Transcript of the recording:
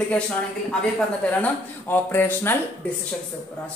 ആണെങ്കിൽ അവയെ പറഞ്ഞ പേരാണ് ഓപ്പറേഷണൽ ഡിസിഷൻസ്.